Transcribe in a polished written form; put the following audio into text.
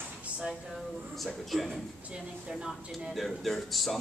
Psychogenic. They're not genetic. They're some.